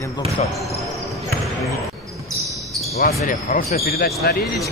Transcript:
Блокшот. Лазарев. Хорошая передача на Редич.